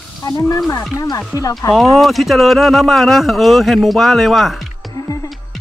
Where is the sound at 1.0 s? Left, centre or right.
Left.